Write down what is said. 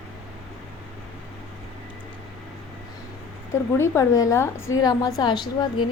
तर गुढीपाडव्याला श्रीरामाचा आशीर्वाद घेणे.